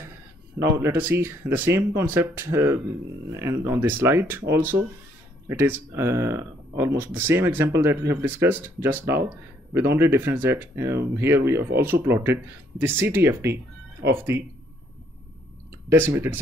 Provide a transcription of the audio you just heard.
Now let us see the same concept and on this slide also. It is almost the same example that we have discussed just now, with only difference that here we have also plotted the CTFT of the decimated